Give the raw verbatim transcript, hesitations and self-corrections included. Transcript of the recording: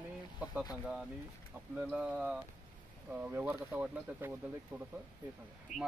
आणि पत्ता सांगा आणि आपल्याला अ, व्यवहार कसा वाटला त्याच्याबद्दल एक थोडंसं हे सांगा.